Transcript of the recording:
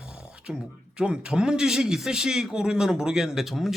좀 전문 지식 있으시고 그러면 모르겠는데 전문.